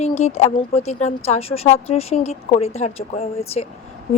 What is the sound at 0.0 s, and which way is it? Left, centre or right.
A woman's voice, left.